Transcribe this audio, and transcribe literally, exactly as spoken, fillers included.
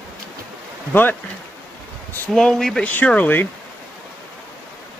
But slowly but surely,